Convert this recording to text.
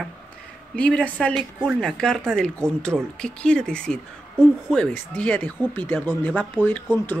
Libra sale con la carta del control. ¿Qué quiere decir? Un jueves, día de Júpiter, donde va a poder controlar.